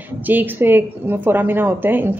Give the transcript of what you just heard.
Cheeks पे एक foramina होते हैं।